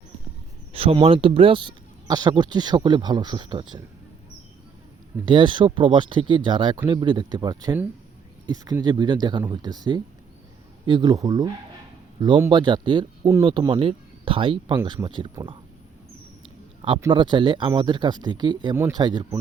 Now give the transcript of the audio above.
সম্মানিত ব্রিয়াস, আশা করছি সকলে ভালো সুস্থ আছেন। দেশ ও প্রবাস থেকে যারা এখন ভিডিও দেখতে পাচ্ছেন, স্ক্রিনে যে ভিডিও দেখানো হইতেছে এগুলো হলো লম্বা জাতের উন্নত মানের থাই পাঙ্গাস মাছের পোনা। আপনারা চাইলে আমাদের কাছ থেকে এমন সাইজের পোনা।